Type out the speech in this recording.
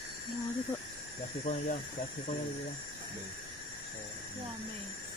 哇，这个给它推过来一样，给它推过来一样。美。哇，美。